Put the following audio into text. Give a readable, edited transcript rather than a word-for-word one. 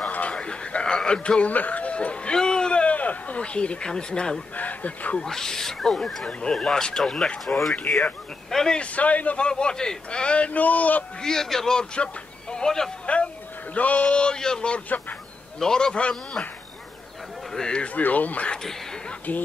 Aye, until nightfall. You there! Oh, here he comes now, the poor soul. He'll no last till nightfall out here. Any sign of her, Wattie? No up here, your lordship. And what of him? No, your lordship, nor of him. And praise the Almighty.